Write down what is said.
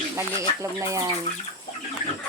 Nag-iitlog na yan.